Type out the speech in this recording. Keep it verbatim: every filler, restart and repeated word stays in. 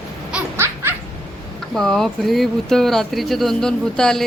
बापरे, भूत! रात्रीचे दोन दोन भूत आले.